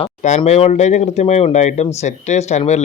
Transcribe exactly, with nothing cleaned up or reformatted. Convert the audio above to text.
Stand by voltage കൃത്യമായി ഉണ്ടായിട്ടും set stand by.